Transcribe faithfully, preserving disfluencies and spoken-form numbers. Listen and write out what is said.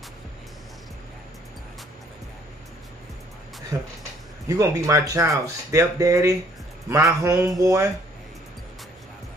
You gonna be my child's stepdaddy, my homeboy.